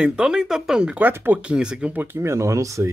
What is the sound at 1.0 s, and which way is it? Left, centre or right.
Speech, right.